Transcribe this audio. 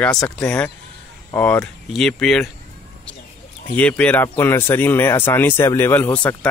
लगा सकते हैं। और ये पेड़ आपको नर्सरी में आसानी से अवेलेबल हो सकता।